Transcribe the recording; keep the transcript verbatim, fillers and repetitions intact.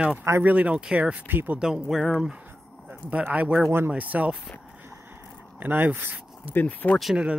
Now, I really don't care if people don't wear them, but I wear one myself, and I've been fortunate